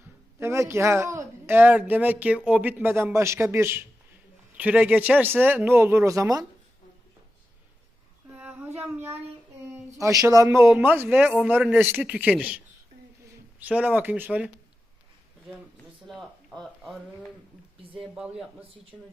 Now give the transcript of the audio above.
Demek ki eğer demek ki o bitmeden başka bir türe geçerse ne olur o zaman? Hocam yani Aşılanma olmaz ve onların nesli tükenir. Söyle bakayım Yusuf Ali. Hocam mesela arının bize bal yapması için.